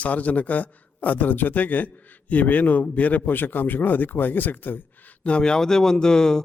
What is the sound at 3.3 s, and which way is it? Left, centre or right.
A man's voice, left.